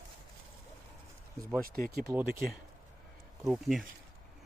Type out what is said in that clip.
Ось бачите, які плодики крупні.